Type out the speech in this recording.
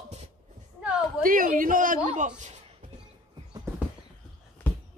No, Deal, you're not allowed in the box.